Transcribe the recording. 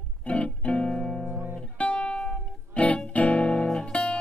(no speech)